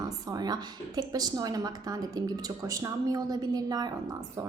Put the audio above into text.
Sonra tek başına oynamaktan dediğim gibi çok hoşlanmıyor olabilirler. Ondan sonra.